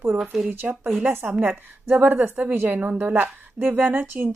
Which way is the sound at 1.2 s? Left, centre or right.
Right.